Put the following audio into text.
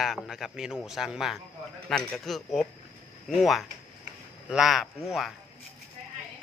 างนะครับ เมนูสั่งมา นั่นก็คืออบงัว ลาบงัว